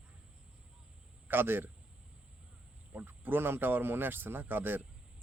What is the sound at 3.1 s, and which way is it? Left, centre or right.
Speech, right.